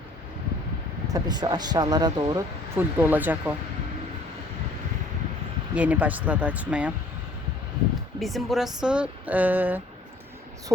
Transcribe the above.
Tabii şu aşağılara doğru full dolacak o. Yeni başladı açmaya. Bizim burası.